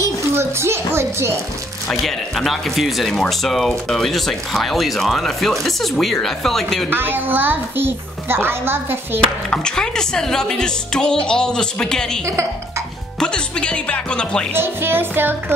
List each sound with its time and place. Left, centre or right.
0.3 s a child's voice: right
1.9 s speech: centre
6.9 s a child's voice: right
9.5 s speech: centre
13.2 s speech: centre
14.5 s a child's voice: right